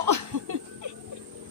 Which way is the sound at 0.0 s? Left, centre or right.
Right.